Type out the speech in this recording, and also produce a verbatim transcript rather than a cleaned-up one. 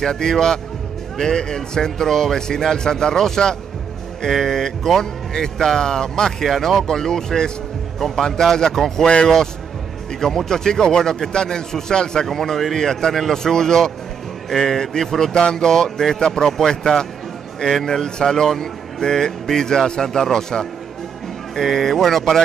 Iniciativa del Centro Vecinal Santa Rosa, eh, con esta magia, ¿no? Con luces, con pantallas, con juegos y con muchos chicos, bueno, que están en su salsa, como uno diría, están en lo suyo, eh, disfrutando de esta propuesta en el Salón de Villa Santa Rosa. Eh, bueno, para